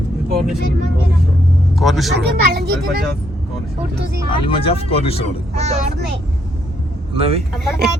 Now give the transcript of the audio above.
Corniche Road, Al Majaz Corniche Road. എന്നാ?